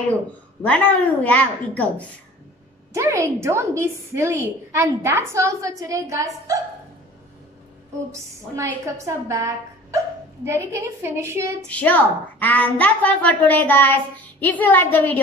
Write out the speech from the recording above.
You whenever you have hiccups. Derek, don't be silly. And that's all for today, guys. Oops, my hiccups are back. Derek, can you finish it? Sure. And that's all for today, guys. If you like the video,